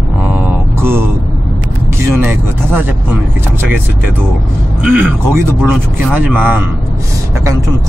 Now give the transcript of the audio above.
그 기존의 그 타사 제품 이렇게 장착했을 때도 거기도 물론 좋긴 하지만 약간 좀.